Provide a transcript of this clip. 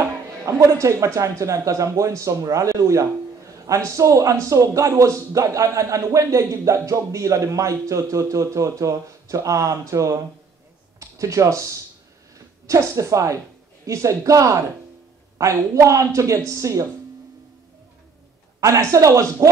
I'm going to take my time tonight because I'm going somewhere. Hallelujah. And so God was God, and when they give that drug dealer the mic to just testify, he said, God, I want to get saved. And I said I was going.